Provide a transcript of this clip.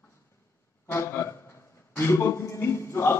का हर। निरूपक यानी जो आप।